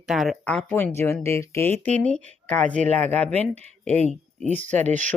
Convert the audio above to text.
তার আপনজনদেরকেই তিনি কাজে লাগাবেন এই ঈশ্বরের।